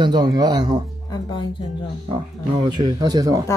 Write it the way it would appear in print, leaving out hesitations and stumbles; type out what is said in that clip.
症状，你会按哈。按报应症状。啊，然后我去，他写什么？